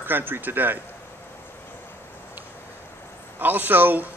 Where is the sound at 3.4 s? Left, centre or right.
Right.